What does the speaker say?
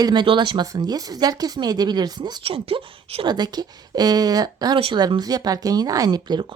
Elime dolaşmasın diye sizler kesmeyebilirsiniz. Çünkü şuradaki haroşalarımızı yaparken yine aynı ipleri